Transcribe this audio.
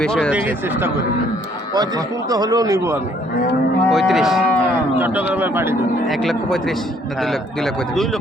বেশি হয়ে যাচ্ছে। দেখি চেষ্টা করি, 35 পর্যন্ত হলেও নিব আমি। 35? চট্টগ্রামের বাড়ির জন্য। 1,35,000 না 2 লাখ, 2 লাখ 35? 2।